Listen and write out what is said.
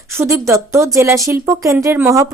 সুদীপ দত্ত, জেলা শিল্প কেন্দ্রের।